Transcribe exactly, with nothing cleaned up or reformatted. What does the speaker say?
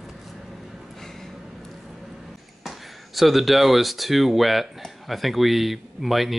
So the dough is too wet. I think we might need